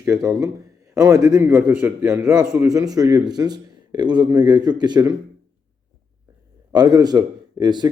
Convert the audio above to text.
Şikayet aldım. Ama dediğim gibi arkadaşlar, yani rahatsız oluyorsanız söyleyebilirsiniz. Uzatmaya gerek yok, geçelim. Arkadaşlar.